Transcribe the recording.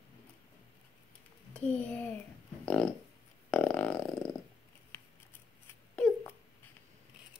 There.